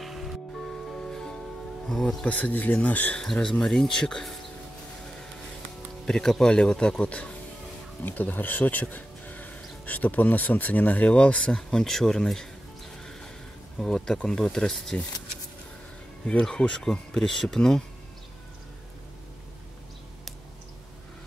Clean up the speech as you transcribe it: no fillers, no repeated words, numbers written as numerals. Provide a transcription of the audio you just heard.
Вот посадили наш розмаринчик. Прикопали вот так вот этот горшочек, чтобы он на солнце не нагревался, он черный. Вот так он будет расти. Верхушку прищипну.